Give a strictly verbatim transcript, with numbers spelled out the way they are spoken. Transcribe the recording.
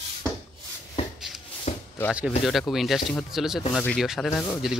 তো আজকে ভিডিওটা খুব ইন্টারেস্টিং হতে চলেছে, তোমরা ভিডিওর সাথে থাকো। যদি।